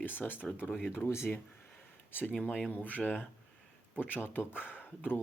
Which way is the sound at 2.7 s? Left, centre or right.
Left.